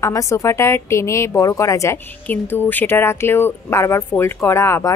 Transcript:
আমার সোফাটা টেনে বড় করা যায়, কিন্তু সেটা রাখলেও বারবার ফোল্ড করা, আবার।